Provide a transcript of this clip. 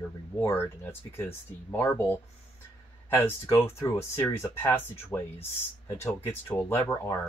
Your reward, and that's because the marble has to go through a series of passageways until it gets to a lever arm.